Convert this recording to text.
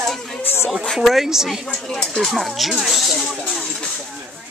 So crazy. Here's my juice.